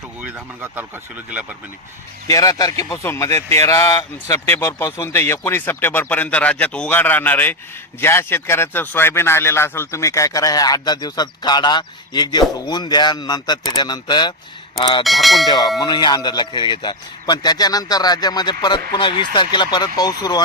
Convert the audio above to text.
गोळी धामणगाव, तालुका सेलू, जिल्हा परभणी. 13 तारखेपासून म्हणजे 13 सप्टेंबरपासून ते 19 सप्टेंबरपर्यंत राज्यात उघाड राहणार आहे. ज्या शेतकऱ्याचं सोयाबीन आलेलं असेल, तुम्ही काय करा, ह्या 8-10 दिवसात काढा, एक दिवस ऊन द्या, नंतर त्याच्यानंतर झाकून ठेवा. म्हणून हे अंदाज लक्षात घ्यायचा. पण त्याच्यानंतर राज्यामध्ये परत पुन्हा 20 तारखेला परत पाऊस सुरू.